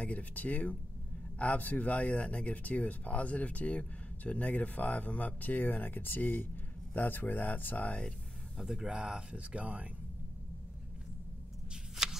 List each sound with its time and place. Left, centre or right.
0.0 s speech: left
8.5 s speech: centre
8.8 s speech: centre
11.7 s a sound: centre